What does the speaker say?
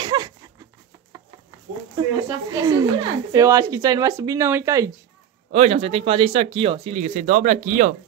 Eu só fiquei segurando. Eu acho que isso aí não vai subir não, hein, Kaique? Ô, João, você tem que fazer isso aqui, ó. Se liga, você dobra aqui, ó.